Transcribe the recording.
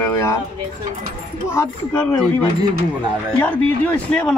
रहे हो यार, बात तो कर रहे हो नहीं भाई। वीडियो क्यों बना रहे हैं? यार वीडियो इसलिए बना।